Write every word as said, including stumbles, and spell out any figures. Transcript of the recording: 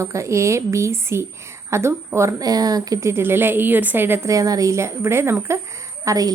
നോക്കുക, A B C അതും കിട്ടിയിട്ടില്ല അല്ലേ? ഈ ഒരു സൈഡ് എത്രയാണെന്ന് അറിയില്ല, ഇവിടെ നമുക്ക് അറിയില്ല.